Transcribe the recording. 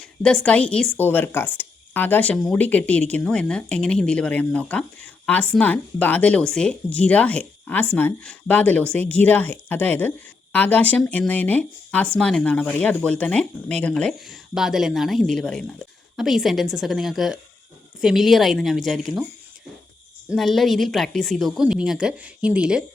The sky is overcast. ആകാശം മൂടിക്കെട്ടിയിരിക്കുന്നു എന്ന് എങ്ങനെ ഹിന്ദിയിൽ പറയാമെന്ന് നോക്കാം. ആസ്മാൻ ബാദലോസെ ഘിരാ ഹെ. ആസ്മാൻ ബാദലോസെ ഘിരാ ഹെ. അതായത് ആകാശം എന്നതിനെ ആസ്മാൻ എന്നാണ് പറയുക. അതുപോലെ തന്നെ മേഘങ്ങളെ ബാദൽ എന്നാണ് ഹിന്ദിയിൽ പറയുന്നത്. അപ്പോൾ ഈ സെൻറ്റൻസസ് ഒക്കെ നിങ്ങൾക്ക് ഫെമിലിയർ ആയി എന്ന് ഞാൻ വിചാരിക്കുന്നു. നല്ല രീതിയിൽ പ്രാക്ടീസ് ചെയ്ത് നോക്കൂ. നിങ്ങൾക്ക് ഹിന്ദിയിൽ.